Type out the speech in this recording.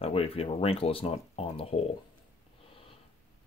That way if you have a wrinkle, it's not on the hole.